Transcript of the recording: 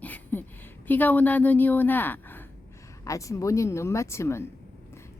비가 오나 눈이 오나 아침 모닝 눈맞춤은.